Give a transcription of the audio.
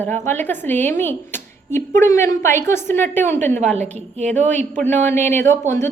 వాళ్ళకి అసలు ఏమి ఇప్పుడు మనం పైకి వస్తున్నట్టే ఉంటుంది వాళ్ళకి. ఏదో ఇప్పుడు నేనేదో.